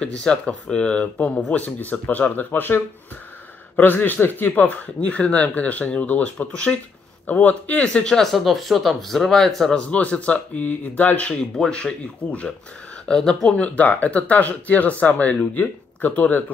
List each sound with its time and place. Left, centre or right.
0.0 s speech: centre
9.8 s speech: left
13.1 s speech: centre; by 16.5 s left